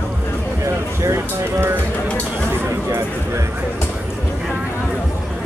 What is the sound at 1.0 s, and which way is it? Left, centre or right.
Music, right.